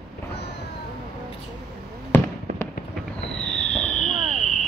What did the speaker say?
Oh my gosh, what is